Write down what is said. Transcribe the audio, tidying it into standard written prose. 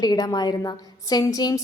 ഇടമായിരുന്ന saint James.